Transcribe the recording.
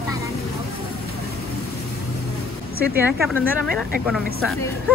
Sí, tienes que aprender a, mira, economizar. Sí.